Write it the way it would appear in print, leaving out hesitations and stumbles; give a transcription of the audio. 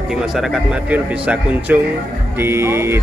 Di masyarakat Madiun bisa kunjung di